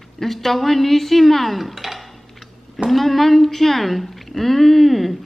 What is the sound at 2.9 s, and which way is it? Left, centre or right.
Speech, centre.